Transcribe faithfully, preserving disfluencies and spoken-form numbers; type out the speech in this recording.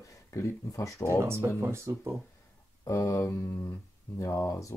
geliebten Den Aspekt fand Verstorbenen. ich super. Ähm, ja, so.